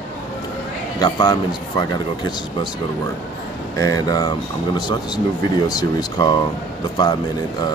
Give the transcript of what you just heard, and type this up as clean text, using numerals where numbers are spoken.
I got 5 minutes before I gotta go catch this bus to go to work. And I'm gonna start this new video series called the 5-minute.